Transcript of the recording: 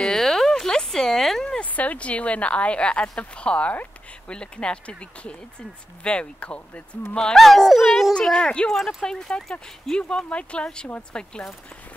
Listen, Soju and I are at the park. We're looking after the kids, and it's very cold. It's minus 20. You want to play with that dog? You want my glove? She wants my glove.